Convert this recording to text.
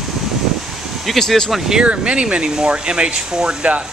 You can see this one here and many, many more at mhford.com.